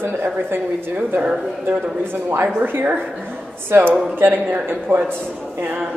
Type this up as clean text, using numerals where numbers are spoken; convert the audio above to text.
Into everything we do. They're the reason why we're here. So getting their input and